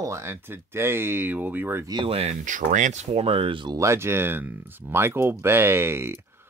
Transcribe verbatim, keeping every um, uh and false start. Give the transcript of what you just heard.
And today we'll be reviewing Transformers Legends Michael Bay.